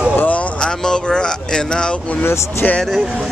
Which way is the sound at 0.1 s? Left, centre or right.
Left.